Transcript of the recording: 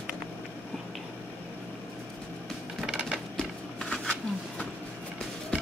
Okay. Okay.